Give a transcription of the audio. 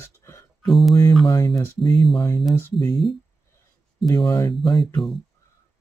2a minus b minus b divided by 2.